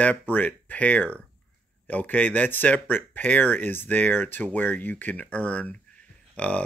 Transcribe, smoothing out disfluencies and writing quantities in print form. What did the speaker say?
Separate pair. Okay, that separate pair is there to where you can earn.